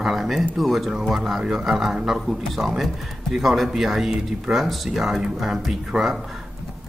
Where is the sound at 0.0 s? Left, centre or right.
Centre.